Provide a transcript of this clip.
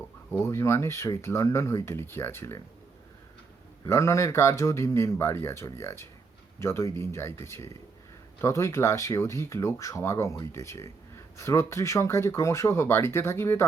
ও অভিমানের সহিত লন্ডন হইতে লিখিয়াছিলেন। লন্ডনের কার্য দিন দিন বাড়িয়া চলিয়াছে। যতই দিন যাইতেছে ততই ক্লাসে অধিক লোক সমাগম হইতেছে। শ্রোতৃ সংখ্যা যে ক্রমশ বাড়িতে থাকিবে।